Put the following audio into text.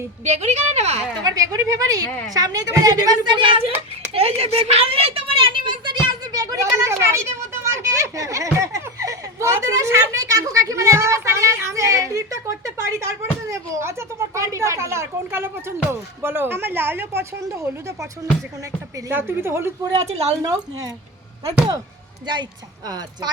বেগুনি কালার নেবা? তোমার বেগুনি ফেভারিট? সামনেই তোমার অ্যানিভার্সারি আছে। এই যে বেগুনি। সামনেই তোমার অ্যানিভার্সারি আছে, বেগুনি কালার শাড়ি দেবো তোমাকে। বন্ধুরা, সামনেই কাকু কাকিমার অ্যানিভার্সারি আছে। আমি ক্লিপটা করতে পারি, তারপরে তো নেবো। আচ্ছা, তোমার কোনটা কালার, কোন কালার পছন্দ বলো? আমার লালও পছন্দ, হলুদও পছন্দ, যে কোনো একটা পেলে। তা তুমি তো হলুদ পরে আছে, লাল নাও। হ্যাঁ। তাই তো? যা ইচ্ছা। আচ্ছা।